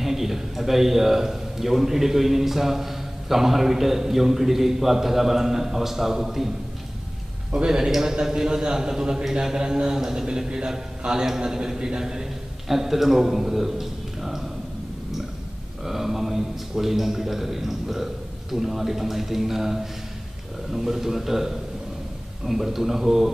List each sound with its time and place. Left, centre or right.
0.0 s a man's voice: centre
7.5 s a man's voice: centre
15.8 s a man's voice: centre